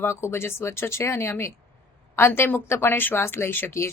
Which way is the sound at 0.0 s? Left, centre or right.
Left.